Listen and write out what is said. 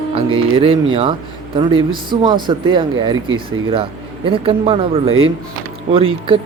அங்கே எரேமியா தன்னுடைய விசுவாசத்தை அங்கே அறிக்கை செய்கிறார். எனக்கு அன்பானவர்களே, ஒரு இக்கட்டான